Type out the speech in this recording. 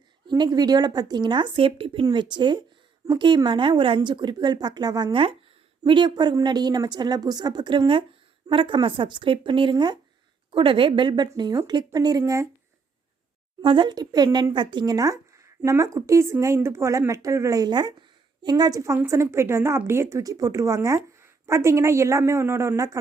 இன்றைக்கி வீடியோவில் பார்த்தீங்கன்னா சேஃப்டி பின் வச்சு முக்கியமான ஒரு 5 குறிப்புகள் பார்க்கலாம் வாங்க. வீடியோ போகிறதுக்கு முன்னாடி நம்ம சேனலை புதுசாக பார்க்குறவங்க மறக்காமல் சப்ஸ்கிரைப் பண்ணிடுங்க. கூடவே பெல் பட்டனையும் கிளிக் பண்ணிடுங்க. முதல் டிப் என்னன்னு பார்த்தீங்கன்னா, நம்ம குட்டீஸுங்க இந்த போல் மெட்டல் விலையில் எங்காச்சும் ஃபங்க்ஷனுக்கு போயிட்டு வந்தால் அப்படியே தூக்கி போட்டுருவாங்க. பார்த்தீங்கன்னா எல்லாமே ஒன்றோட ஒன்றா.